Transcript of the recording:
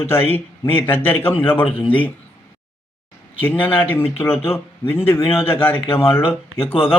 మీ పెద్దరికం నిలబడుతుంది. చిన్ననాటి మిత్రులతో విందు వినోద కార్యక్రమాల్లో ఎక్కువగా.